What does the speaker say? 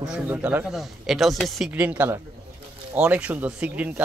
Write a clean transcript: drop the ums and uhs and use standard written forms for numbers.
খুব সুন্দর কালার। এটা হচ্ছে sea green colour, অনেক সুন্দর সি গ্রিন।